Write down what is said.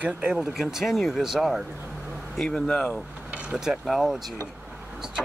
Able to continue his art, even though the technology is changing.